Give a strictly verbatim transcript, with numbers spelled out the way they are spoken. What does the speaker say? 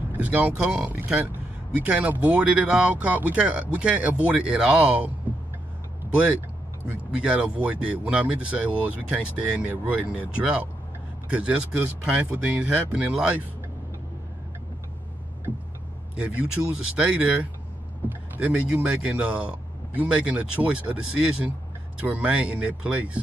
It's gonna come. You can't, we can't avoid it at all cost. We can't, we can't avoid it at all. But we, we gotta avoid that. What I meant to say was we can't stay in that rut and that drought. Because just 'cause painful things happen in life, if you choose to stay there, that means you making a, you making a choice, a decision to remain in that place.